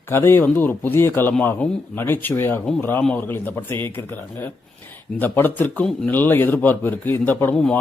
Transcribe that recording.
கதையை வந்து ஒரு புதிய களமாகவும் நகைச்சுவையாகவும் ராம் அவர்கள் இந்த படத்தை இயக்கியிருக்கிறாங்க. இந்த படத்திற்கும் நல்ல எதிர்பார்ப்பு இருக்குது. இந்த படமும்.